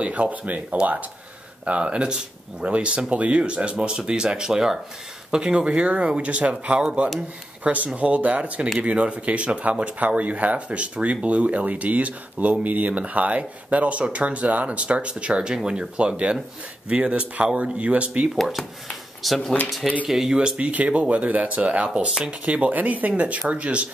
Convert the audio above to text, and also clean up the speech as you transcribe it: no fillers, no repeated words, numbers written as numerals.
Helped me a lot. And it's really simple to use, as most of these actually are. Looking over here, we just have a power button. Press and hold that. It's going to give you a notification of how much power you have. There's three blue LEDs, low, medium, and high. That also turns it on and starts the charging when you're plugged in via this powered USB port. Simply take a USB cable, whether that's an Apple Sync cable, anything that charges.